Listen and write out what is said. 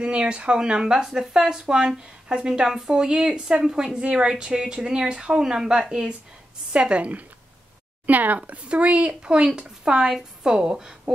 The nearest whole number. So the first one has been done for you. 7.02 to the nearest whole number is 7. Now 3.54. Well,